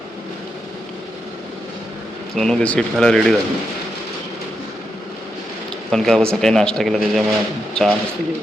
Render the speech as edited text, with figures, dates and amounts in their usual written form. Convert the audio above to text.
Sonu biscuit खायला ready झाली, पण काय सकाळी नाश्ता केला, त्याच्यामुळे आपण चहा मस्त.